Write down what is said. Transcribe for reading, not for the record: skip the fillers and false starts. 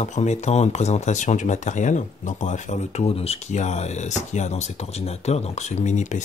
Un premier temps, une présentation du matériel. Donc on va faire le tour de ce qu'il y a dans cet ordinateur, donc ce mini PC.